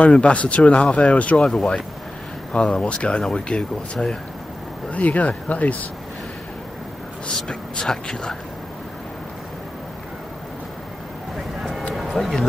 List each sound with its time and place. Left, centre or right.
0.0 s speech: left
1.4 s speech: centre
4.9 s speech: left
7.4 s speech: centre
11.9 s a sound: centre